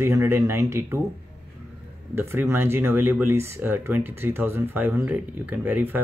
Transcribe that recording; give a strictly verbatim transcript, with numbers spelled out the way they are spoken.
three hundred ninety-two. The free margin available is uh, twenty-three thousand five hundred. You can verify.